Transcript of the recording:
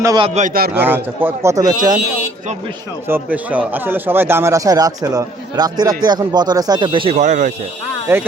ধন্যবাদ ভাই। তারপরে আচ্ছা, কত বেচছেন? 2400। 2400। আসলে সবাই দামের আশায় রাখছিল, রাখতে রাখতে এখন বছরের চাইতে বেশি ঘরে রয়েছে। এই।